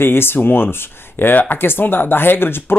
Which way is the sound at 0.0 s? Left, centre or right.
Left.